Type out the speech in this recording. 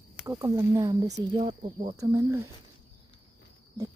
ก็กำลังงามเลยสิยอดอวบๆทั้งนั้นเลย